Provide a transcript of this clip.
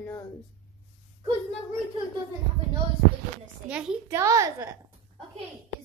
Nose. Because Naruto doesn't have a nose, for goodness sake. Yeah, he does. Okay.